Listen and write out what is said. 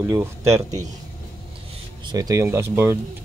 30. So ito yung dashboard.